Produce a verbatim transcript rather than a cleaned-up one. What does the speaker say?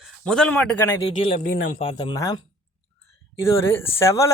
முதல் மாட்டுக்கான டீட்டெயில் அப்படின்னு நம்ம பார்த்தோம்னா, இது ஒரு செவல.